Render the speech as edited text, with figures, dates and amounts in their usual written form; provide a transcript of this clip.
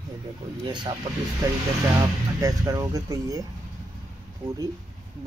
ये देखो, ये सापट इस तरीके से आप अटैच करोगे तो ये पूरी।